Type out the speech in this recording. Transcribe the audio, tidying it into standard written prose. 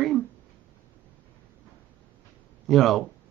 You know,